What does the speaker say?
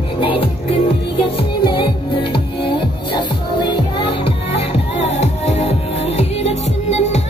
날 자꾸 네 곁을 맴돌게. Just only 끝없이 내.